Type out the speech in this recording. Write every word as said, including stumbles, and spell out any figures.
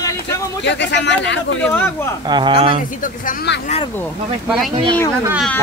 Quiero que sea más largo, viejo. Ajá. Necesito que sea más largo. No ves para.